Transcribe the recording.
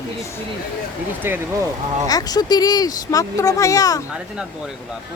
30 টাকা দিব। 130 মাত্র ভাইয়া। 3.5 হাত বড় এগুলো আপু।